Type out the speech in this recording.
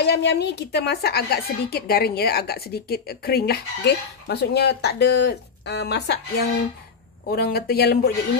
Ayam yang ni kita masak agak sedikit garing ya, agak sedikit kering lah. Okey. Maksudnya tak ada masak yang orang kata yang lembut je. Ini.